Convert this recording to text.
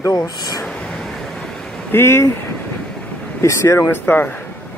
Dos y hicieron esta